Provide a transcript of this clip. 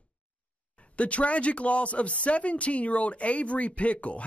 The tragic loss of 17-year-old Avery Pickle.